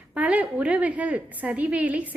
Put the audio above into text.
பல உறவுகள் சதிவேலை.